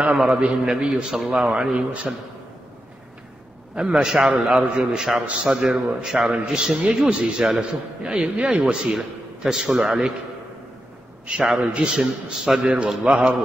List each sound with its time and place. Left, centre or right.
0.3 s a man's voice: centre
3.7 s a man's voice: centre
9.4 s a man's voice: centre
11.2 s a man's voice: centre